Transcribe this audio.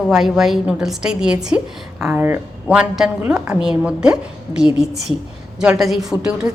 Y Y নুডলসটাই দিয়েছি, আর ওয়ানটানগুলো আমি এর মধ্যে দিয়ে দিচ্ছি। জলটা যেই ফুটে উঠেছে।